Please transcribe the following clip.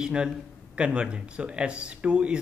Convergent. So S2 is